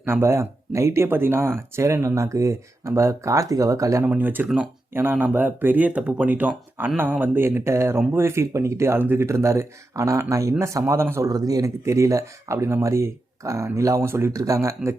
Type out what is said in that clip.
நம்ம நைட்டே பார்த்தீங்கன்னா சேரன் அண்ணாக்கு நம்ம கார்த்திகாவை கல்யாணம் பண்ணி வச்சிருக்கணும். ஏன்னா நம்ம பெரிய தப்பு பண்ணிட்டோம். அண்ணா வந்து என்கிட்ட ரொம்பவே ஃபீல் பண்ணிக்கிட்டு அழுதுகிட்டு இருந்தார். ஆனால் நான் என்ன சமாதானம் சொல்கிறதுன்னு எனக்கு தெரியல அப்படின்ற மாதிரி நிலாவும் சொல்லிட்டு இருக்காங்க. இங்கே.